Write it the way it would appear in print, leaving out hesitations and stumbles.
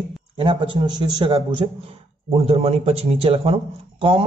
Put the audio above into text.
એના પછીનું શીર્ષક આપ્યું છે ગુણધર્મની પછી નીચે લખવાનું.